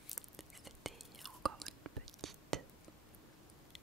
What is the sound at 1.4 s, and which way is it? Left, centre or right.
Whispering, right.